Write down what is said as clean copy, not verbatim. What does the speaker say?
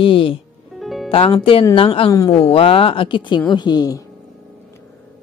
Tangten nang ang mu wa akithing u hi.